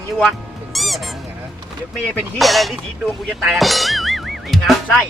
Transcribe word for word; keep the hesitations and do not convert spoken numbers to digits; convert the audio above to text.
นี้วะ เป็นเหี้ยอะไรมึงอะนะ เดี๋ยวไม่ได้เป็นเฮียอะไรลิสีดวงกูจะแตกไอ้งามไส้